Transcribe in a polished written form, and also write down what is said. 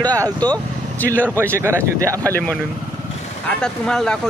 इकडं आलतो, चिल्लर पैसे करायचे होते आम्हाला म्हणून. आता तुम्हाला दाखव.